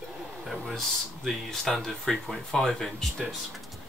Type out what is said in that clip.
It was the standard 3.5 inch disc.